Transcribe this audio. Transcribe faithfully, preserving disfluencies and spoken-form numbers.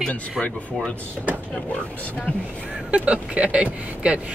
Been sprayed before, it's it works. Okay, good.